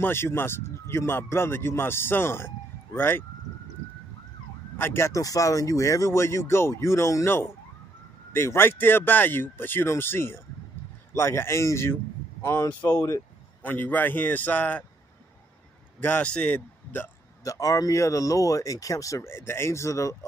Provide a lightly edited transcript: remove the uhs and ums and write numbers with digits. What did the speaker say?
Much you my brother, you my son, right? I got them following you everywhere you go. You don't know. They right there by you, but you don't see them. Like an angel, arms folded on your right hand side. God said the army of the Lord encamps, the angels